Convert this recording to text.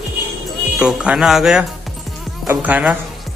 तो खाना आ गया, अब खाना।